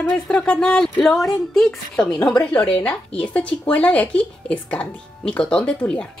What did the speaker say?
Nuestro canal Lorentics. Mi nombre es Lorena y esta chicuela de aquí es Candy, mi cotón de tulear.